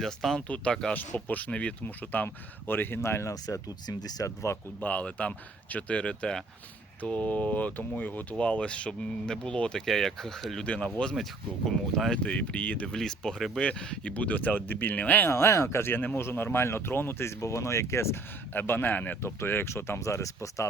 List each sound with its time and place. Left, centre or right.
0.0 s speech: centre
0.4 s speech: centre
0.9 s speech: left
3.4 s speech: left
4.5 s speech: left
4.8 s speech: left
10.7 s speech: centre
12.1 s speech: centre
13.0 s speech: centre; by 15.3 s left
15.3 s speech: left
19.2 s speech: left